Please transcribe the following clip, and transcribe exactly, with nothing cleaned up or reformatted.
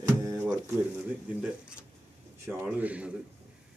Work വരുന്നത്. ഇതിന്റെ shawl വരുന്നത്.